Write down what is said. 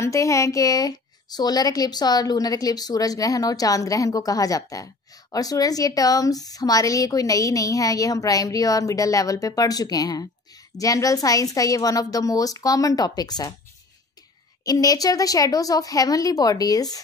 जानते हैं कि सोलर एक्लिप्स और लूनर एक्लिप्स सूरज ग्रहण और चांद ग्रहण को कहा जाता है। और स्टूडेंट्स, ये टर्म्स हमारे लिए कोई नई नहीं है, ये हम प्राइमरी और मिडल लेवल पे पढ़ चुके हैं। जनरल साइंस का ये one of the most common topics है। In nature the shadows of heavenly bodies।